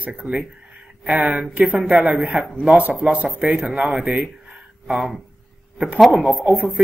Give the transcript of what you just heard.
Basically. And given that like, we have lots of data nowadays, the problem of overfitting.